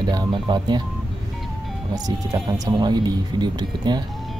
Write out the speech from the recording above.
Ada manfaatnya. Terima kasih, kita akan sambung lagi di video berikutnya.